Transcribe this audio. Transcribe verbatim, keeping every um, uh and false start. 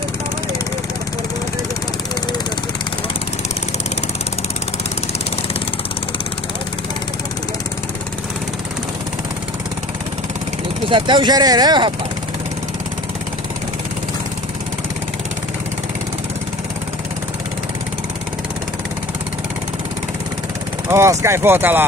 Eu trouxe até o jereré, rapaz. Ó, as gaivotas lá.